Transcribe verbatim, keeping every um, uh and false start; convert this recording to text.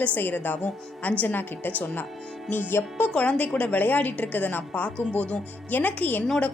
செய்யறதாவும் அஞ்சனா கிட்ட சொன்னா. நீ எப்ப குழந்தை கூட விளையாடிட்டு இருக்கதை நான் பார்க்கும் போதும் எனக்கு என்னோட.